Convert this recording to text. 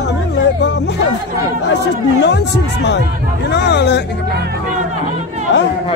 I mean, like, but I'm not. That's just nonsense, man. You know, like. Huh?